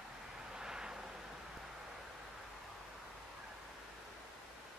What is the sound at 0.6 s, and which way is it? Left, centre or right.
Vehicle, centre.